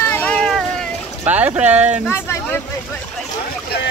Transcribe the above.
Bye friends. Bye bye.